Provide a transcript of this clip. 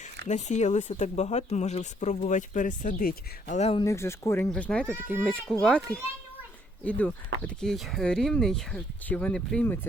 Насіялося так багато, може спробувати пересадити. Але у них же ж корінь, ви знаєте, такий мечкуватий. Іду, отакий рівний, чи вони приймуться.